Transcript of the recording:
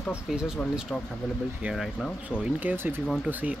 Of pieces only stock available here right now. So in case if you want to see